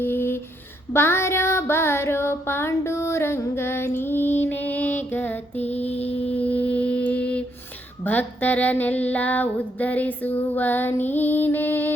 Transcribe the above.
ಬಾರೋ ಬಾರೋ ಪಾಂಡುರಂಗ ನೀನೇ ಗತಿ, ಭಕ್ತರನ್ನೆಲ್ಲ ಉದ್ಧರಿಸುವ ನೀನೇ.